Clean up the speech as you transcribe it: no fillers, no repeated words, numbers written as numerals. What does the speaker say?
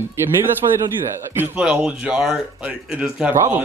Yeah, maybe that's why they don't do that. You just put a whole jar, like it just kind of